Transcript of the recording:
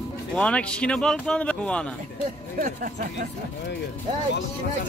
Quvona kichkina baliqlarni quvona. Kichkina.